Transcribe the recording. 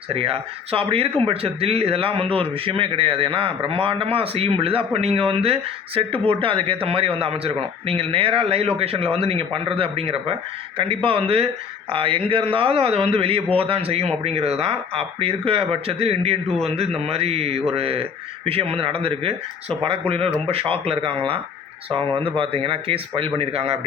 சரியா? ஸோ அப்படி இருக்கும் பட்சத்தில் இதெல்லாம் வந்து ஒரு விஷயமே கிடையாது. ஏன்னா பிரம்மாண்டமாக செய்யும் பொழுது அப்போ நீங்கள் வந்து செட்டு போட்டு அதுக்கேற்ற மாதிரி வந்து அமைச்சிருக்கணும். நீங்கள் நேராக லைவ் லொக்கேஷனில் வந்து நீங்கள் பண்ணுறது அப்படிங்கிறப்ப கண்டிப்பாக வந்து எங்கே இருந்தாலும் அது வந்து வெளியே போக தான் செய்யும் அப்படிங்கிறது தான். அப்படி இருக்க பட்சத்தில் இந்தியன் 2 வந்து இந்த மாதிரி ஒரு விஷயம் வந்து நடந்திருக்கு. ஸோ படக்குழுவினர் ரொம்ப ஷாக்கில் இருக்காங்களாம். ஸோ அவங்க வந்து பார்த்தீங்கன்னா கேஸ் ஃபைல் பண்ணியிருக்காங்க.